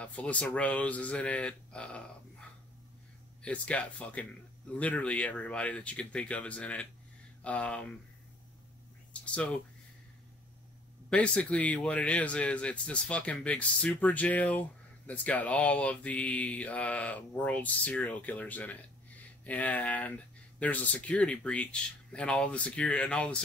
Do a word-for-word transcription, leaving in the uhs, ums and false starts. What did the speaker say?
Uh, Felissa Rose is in it. Um, it's got fucking literally everybody that you can think of is in it. Um, so basically what it is is it's this fucking big super jail that's got all of the uh, world's serial killers in it. And there's a security breach, and all the security and all the